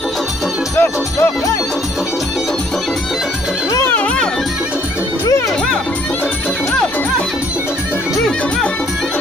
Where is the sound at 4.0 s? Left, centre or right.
Centre.